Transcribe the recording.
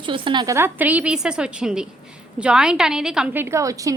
చూస్తున్నా కదా, 3 పీసెస్ వచ్చింది. జాయింట్ అనేది కంప్లీట్గా వచ్చింది.